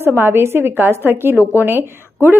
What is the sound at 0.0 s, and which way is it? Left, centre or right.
Speech, right.